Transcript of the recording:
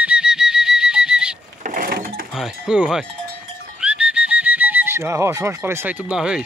Vai, vai. Rocha, rocha para sair tudo na vez.